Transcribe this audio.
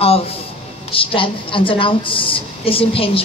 Of strength and denounce this impingement.